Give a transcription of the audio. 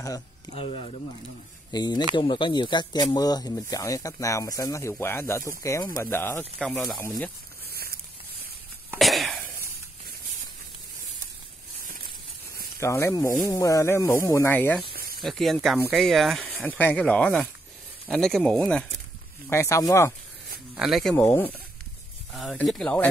Hơn. Ừ, đúng rồi, đúng rồi. Thì nói chung là có nhiều cách che mưa, thì mình chọn cái cách nào mà sao nó hiệu quả, đỡ tốn kém và đỡ cái công lao động mình nhất. Còn lấy muỗng mùa này á, khi anh cầm cái anh khoan cái lỗ nè, anh lấy cái muỗng nè, khoan xong đúng không? Anh lấy cái muỗng chích cái lỗ đây.